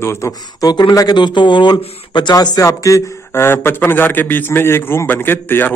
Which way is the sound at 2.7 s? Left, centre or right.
Left.